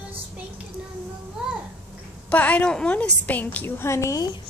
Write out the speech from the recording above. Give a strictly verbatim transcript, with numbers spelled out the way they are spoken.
Spanking on the look. But I don't want to spank you, honey.